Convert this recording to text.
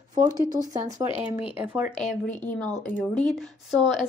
42 cents for every email you read. So as